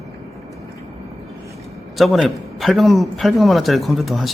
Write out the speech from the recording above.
저번에 800만원짜리 컴퓨터.